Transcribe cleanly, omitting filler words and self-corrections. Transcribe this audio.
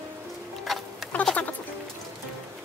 これだけちゃんたち。